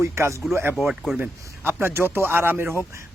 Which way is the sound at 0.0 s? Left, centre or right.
Right.